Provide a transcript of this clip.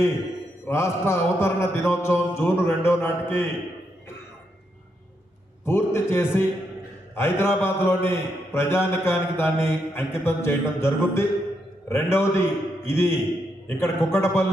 రాష్ట్ర అవతరణ దినోత్సవం జూన్ 2 నాటికి పూర్తి చేసి హైదరాబాద్లోని ప్రజానికానికి దాన్ని అంకితం చేయడం జరుగుద్ది. రెండవది, ఇది ఇక్కడ కూకట్పల్లి.